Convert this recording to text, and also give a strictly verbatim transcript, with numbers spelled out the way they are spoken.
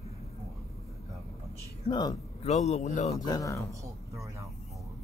Oh, I got a bunch here. No, throw the window and send out. Pull, throw it out.